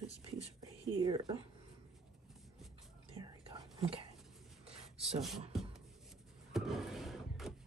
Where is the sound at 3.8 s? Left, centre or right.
Centre.